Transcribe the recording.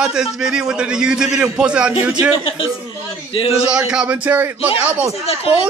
This video with the YouTube video, post it on YouTube. This is our commentary. Look, Elmo,